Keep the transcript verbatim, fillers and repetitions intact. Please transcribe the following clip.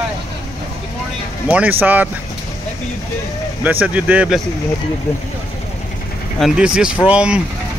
Good morning. Morning, sir. Happy Youth Day. Blessed Youth Day, blessed happy Youth Day. And this is from.